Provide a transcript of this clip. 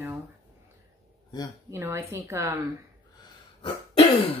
Yeah. You know, I think.